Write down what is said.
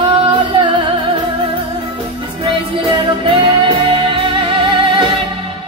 Love, this crazy little thing.